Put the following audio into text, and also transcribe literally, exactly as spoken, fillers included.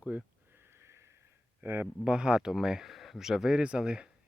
Багато ми вже вирізали.